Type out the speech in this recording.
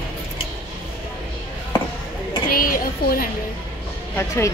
300-400। अच्छा।